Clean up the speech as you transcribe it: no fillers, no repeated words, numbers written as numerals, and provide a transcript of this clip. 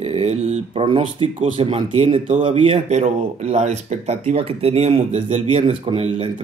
El pronóstico se mantiene todavía, pero la expectativa que teníamos desde el viernes con la